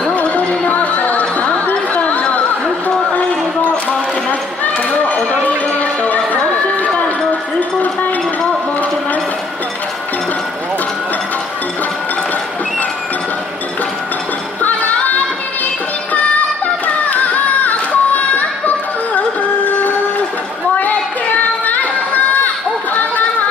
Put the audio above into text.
この踊りの後、3分間の通行タイムを設けます。この踊りの後、3分間の通行タイムを設けます。